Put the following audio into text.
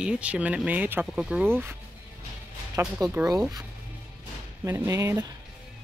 Beach, your Minute Maid, Tropical Grove, Minute Maid.